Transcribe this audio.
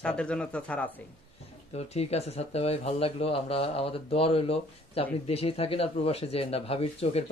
তাদের জন্য তো ছাড় আছে। তো ঠিক আছে সাত্তার ভাই, ভালো লাগলো। আমরা আমাদের দোয়া রইলো যে আপনি দেশেই থাকেন আর প্রবাসে যান না, ভাবির চোখের।